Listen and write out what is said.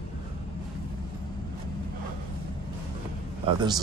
There's